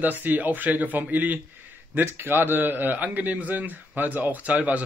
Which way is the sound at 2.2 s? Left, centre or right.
Right.